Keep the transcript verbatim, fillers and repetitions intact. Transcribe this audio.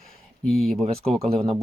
І обов'язково, коли вона